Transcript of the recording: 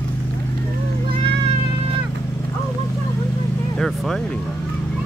They're fighting.